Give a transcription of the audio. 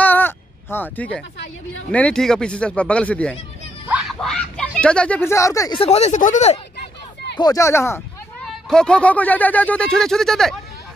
हाँ हाँ ठीक है, नहीं नहीं ठीक है, पीछे से बगल से दिया है। जा जा जा फिर से और इसे खो दे, इसे खो दे, खो जा जा, हाँ खो खो खो खो जा जा जा, छू दे छू दे छू दे, जा दे।